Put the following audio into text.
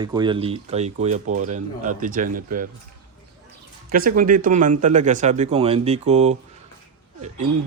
Kuya Lee, kay Kuya Poren, Ate Jennifer. Kasi kung dito man talaga, sabi ko nga, hindi.